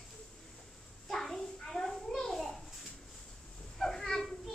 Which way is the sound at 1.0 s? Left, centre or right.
Centre.